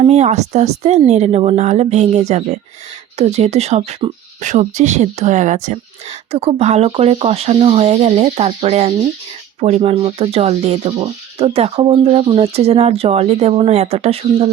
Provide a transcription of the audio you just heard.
আমি আস্তে আস্তে নেড়ে নেবো, নাহলে ভেঙে যাবে। তো যেহেতু সব সবজি সেদ্ধ হয়ে গেছে, তো খুব ভালো করে কষানো হয়ে গেলে তারপরে আমি পরিমাণ মতো জল দিয়ে দেবো। তো দেখো বন্ধুরা, মনে হচ্ছে যেন আর জলই দেবো না, এতটা সুন্দর।